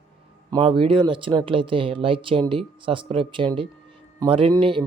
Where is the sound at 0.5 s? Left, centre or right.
Centre.